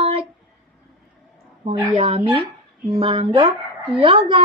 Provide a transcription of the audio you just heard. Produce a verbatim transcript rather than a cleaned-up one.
Oh, yummy mango yogurt.